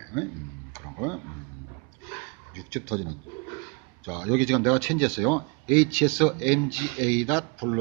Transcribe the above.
그런 거. 육즙 터지는. 자, 여기 지금 내가 change했어요. hsmga.